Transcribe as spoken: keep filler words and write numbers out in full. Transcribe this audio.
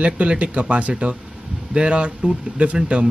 Electrolytic capacitor, there are two different terminals.